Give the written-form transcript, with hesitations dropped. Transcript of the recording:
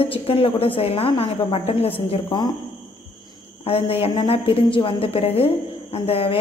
சிக்கனில் கூட செய்யலாம். நாங்கள் இப்போ மட்டனில் செஞ்சுருக்கோம். அது இந்த எண்ணெய்னா பிரிஞ்சு வந்த பிறகு அந்த.